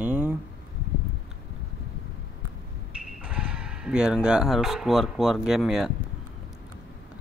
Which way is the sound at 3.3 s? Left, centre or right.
Centre.